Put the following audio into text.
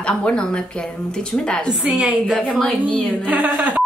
Amor não, né? Porque é muita intimidade, né? Sim, ainda. É mania, né?